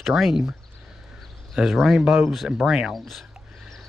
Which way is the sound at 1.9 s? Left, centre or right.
Centre.